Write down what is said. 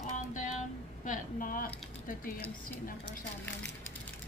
On them, but not the DMC numbers on them.